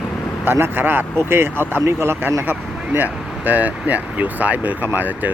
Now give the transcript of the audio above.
ตนคราชโอเค เอาตามนี้ก็แล้วกันนะครับ เนี่ยแต่เนี่ยอยู่ซ้ายมือเข้ามาจะเจอ